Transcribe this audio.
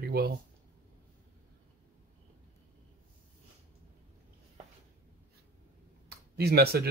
Well. These messages.